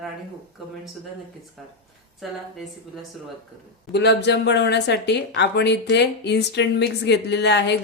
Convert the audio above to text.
आणि हो, कमेंट सुद्धा नक्कीच करा. चला, रेसिपीला सुरुवात करूया. गुलाबजाम बनवण्यासाठी आपण इथे इन्स्टंट मिक्स घेतलेला आहे.